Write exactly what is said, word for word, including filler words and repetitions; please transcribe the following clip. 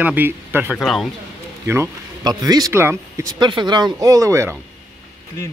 Gonna be perfect round, you know. But this clamp, it's perfect round all the way around. Clean.